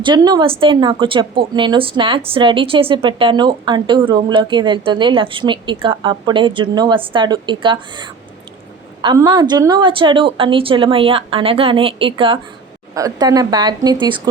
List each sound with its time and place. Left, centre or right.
0.0 s a woman's voice: centre